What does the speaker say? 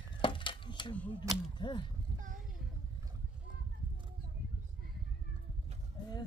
این بود.